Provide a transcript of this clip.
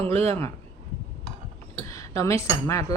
เรื่องอะ เราไม่สามารถ